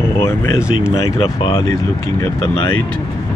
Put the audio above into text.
Oh, amazing Niagara Falls is looking at the night.